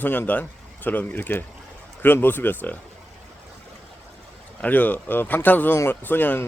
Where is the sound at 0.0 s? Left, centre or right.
Left.